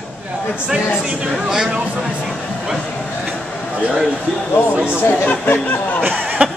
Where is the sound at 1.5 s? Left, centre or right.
Centre.